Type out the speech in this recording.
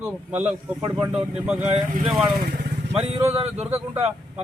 మళ్ళీ కొప్పడి పండు, నిమ్మకాయ ఇవే వాడడం. మరి ఈరోజు అవి దొరకకుండా.